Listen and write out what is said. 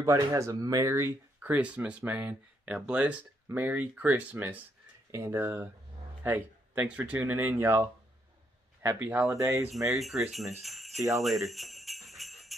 Everybody has a Merry Christmas, man. And a blessed Merry Christmas. And, hey, thanks for tuning in, y'all. Happy holidays, Merry Christmas. See y'all later.